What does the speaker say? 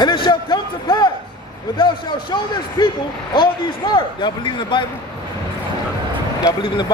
And it shall come to pass, when thou shalt show this people all these words. Y'all believe in the Bible? Y'all believe in the